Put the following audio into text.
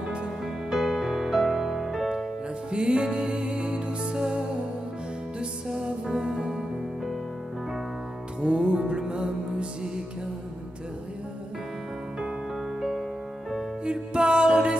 L'infinie douceur de sa voix trouble ma musique intérieure. Il parle des